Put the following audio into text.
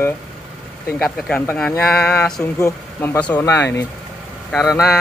Tingkat kegantengannya sungguh mempesona ini. Karena